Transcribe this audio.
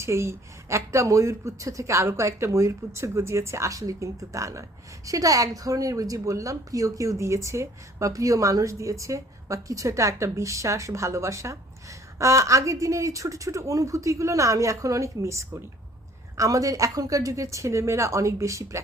সেই একটা ময়ূরপুচ্ছ থেকে আরও কয়েকটা ময়ূরপুচ্ছ গজিয়েছে, আসলে কিন্তু তা নয়। সেটা এক ধরনের ওই যে বললাম, প্রিয় কেউ দিয়েছে বা প্রিয় মানুষ দিয়েছে বা কিছু একটা বিশ্বাস, ভালোবাসা। আগের দিনের এই ছোট ছোট অনুভূতিগুলো না আমি এখন অনেক মিস করি। আমাদের এখনকার যুগের ছেলেমেয়েরা অনেক বেশি।